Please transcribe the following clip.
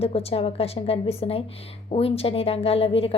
ముందుకు వచ్చే అవకాశం కనిపిస్తున్నాయి. ఊహించని రంగాల్లో వీరికి.